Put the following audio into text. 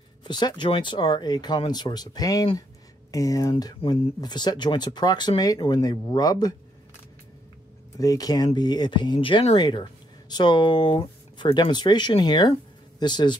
Facet joints are a common source of pain, and when the facet joints approximate or when they rub, they can be a pain generator. So for a demonstration here, this is